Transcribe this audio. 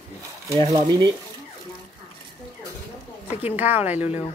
เนี่ยหลอดมินิ จะกินข้าวอะไรเร็วๆ